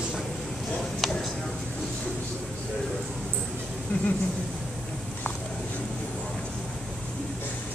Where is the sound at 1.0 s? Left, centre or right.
Centre.